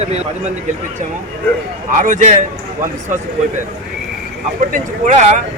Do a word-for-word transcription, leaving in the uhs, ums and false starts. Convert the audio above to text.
మేము పది మంది గెలిపించాము. ఆ రోజే వాళ్ళు విశ్వాసం కోల్పోయారు. అప్పటి నుంచి కూడా.